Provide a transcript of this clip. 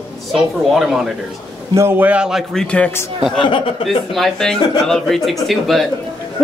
Sulfur water monitors. No way, I like retics. Well, this is my thing. I love retics too, but.